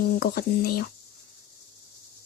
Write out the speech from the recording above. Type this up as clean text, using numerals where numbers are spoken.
것 같네요.